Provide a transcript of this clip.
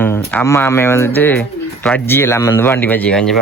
அம்மா அம்மையை வந்துட்டு ரஜ்ஜி எல்லாம் வந்து வண்டி வச்சு.